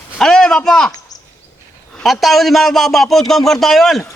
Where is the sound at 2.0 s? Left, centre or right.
Centre.